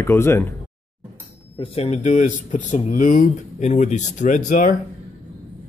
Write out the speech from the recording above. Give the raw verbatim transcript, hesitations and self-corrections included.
It goes in. First thing I'm gonna do is put some lube in where these threads are.